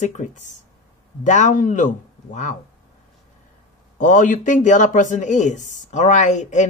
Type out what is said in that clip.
Secrets. Down low. Wow. Or you think the other person is. All right. And